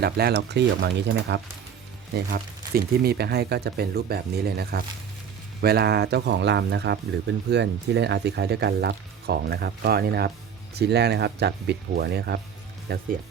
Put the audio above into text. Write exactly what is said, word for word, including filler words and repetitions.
ดับแรกเราคลี่ออกมาอย่างนี้ใช่ไหมครับ นี่ครับ สิ่งที่มีไปให้ก็จะเป็นรูปแบบนี้เลยนะครับ เวลาเจ้าของลำนะครับ หรือเพื่อนๆที่เล่น อาร์ ซี Kite ด้วยกันรับของนะครับ ก็นี่นะครับ ชิ้นแรกนะครับจับบิดหัวเนี่ยครับ แล้วเสียบ